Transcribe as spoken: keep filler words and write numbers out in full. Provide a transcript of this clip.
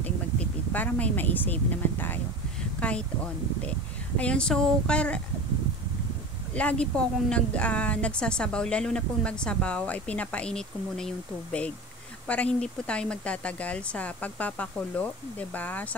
Magtipid para may mai-save naman tayo kahit onte. Ayun, so kar- lagi po akong nag, uh, nagsasabaw, lalo na po magsabaw ay pinapainit ko muna yung tubig para hindi po tayo magtatagal sa pagpapakulo, 'di ba? Sa